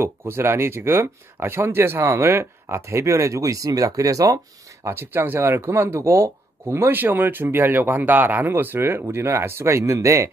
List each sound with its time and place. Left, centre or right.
0.0 s speech: right
2.0 s speech: right
4.8 s speech: right
5.4 s speech: right